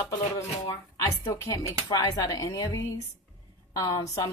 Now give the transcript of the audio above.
Up a little bit more. I still can't make fries out of any of these. So I'm